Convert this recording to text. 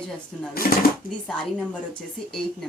చేస్తున్నారు. ఇది శారీ నెంబర్ వచ్చేసి 8.